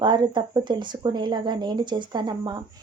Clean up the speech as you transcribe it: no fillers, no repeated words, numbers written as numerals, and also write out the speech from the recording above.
వారు తప్పు తెలుసుకునేలాగా నేను చేస్తానమ్మా.